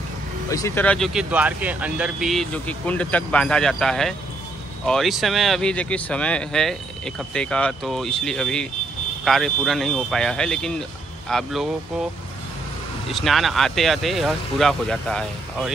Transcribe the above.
इसी तरह जो कि द्वार के अंदर भी जो कि कुंड तक बांधा जाता है। और इस समय अभी देखिए समय है एक हफ्ते का, तो इसलिए अभी कार्य पूरा नहीं हो पाया है, लेकिन आप लोगों को स्नान आते आते यह पूरा हो जाता है। और।